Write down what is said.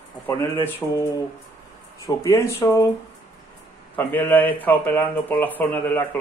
A ponerle su pienso. También la he estado pelando por la zona de la